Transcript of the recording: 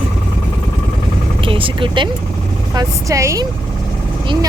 Keshukuttan first time in.